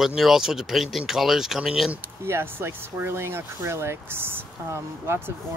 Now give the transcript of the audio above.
Wasn't there all sorts of painting colors coming in? Yes, like swirling acrylics, lots of